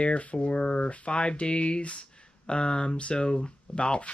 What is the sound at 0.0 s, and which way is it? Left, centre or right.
Speech, left.